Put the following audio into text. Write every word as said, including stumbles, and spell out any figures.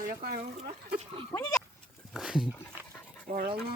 കുഞ്ഞു.